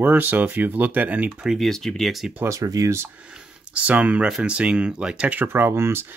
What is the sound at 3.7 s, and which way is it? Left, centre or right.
Speech, right.